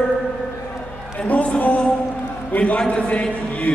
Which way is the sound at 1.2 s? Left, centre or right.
Left.